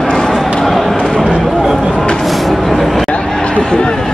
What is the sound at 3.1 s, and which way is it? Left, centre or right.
Chatter, left.